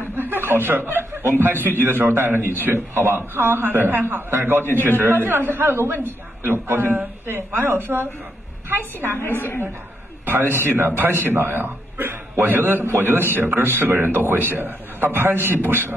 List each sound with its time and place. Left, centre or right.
0.0 s a man's voice: right
9.2 s a woman's voice: left
10.2 s a man's voice: right